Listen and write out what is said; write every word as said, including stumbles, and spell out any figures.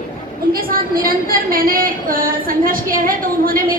उनके साथ निरंतर मैंने संघर्ष किया है, तो उन्होंने मेरे।